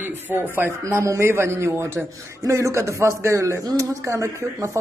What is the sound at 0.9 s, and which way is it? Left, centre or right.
A man's voice, right.